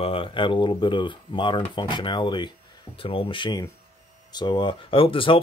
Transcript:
Add a little bit of modern functionality to an old machine. So I hope this helps.